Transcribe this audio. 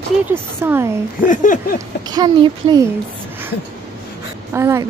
Do you just sigh? Can you please? I like